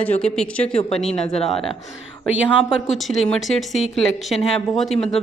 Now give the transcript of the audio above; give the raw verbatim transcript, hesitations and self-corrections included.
जो कि पिक्चर के ऊपर नहीं नज़र आ रहा। और यहाँ पर कुछ लिमिटेड सी कलेक्शन है, बहुत ही मतलब।